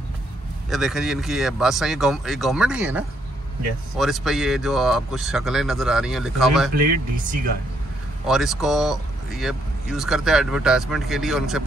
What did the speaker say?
ये देखें जी, इनकी ये बस है, ये गवर्नमेंट की है ना? यस। और इस पर ये जो आपको शक्लें नज़र आ रही हैं, लिखा हुआ है प्लेट डीसी का है। और इसको ये यूज़ करते हैं एडवर्टाइजमेंट के लिए, और उनसे।